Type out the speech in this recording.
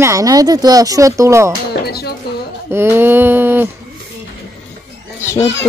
Mẹ nói tôi xua tu rồi. Ừ. Xua tu.